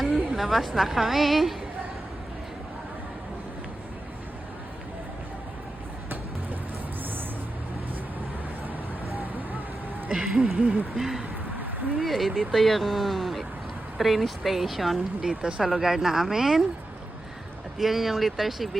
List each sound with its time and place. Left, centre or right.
0.0 s a woman's voice: centre
9.1 s vehicle: right
10.1 s a sound: centre
10.9 s speech: centre
15.4 s a sound: centre
15.6 s speech: centre
17.7 s speech: centre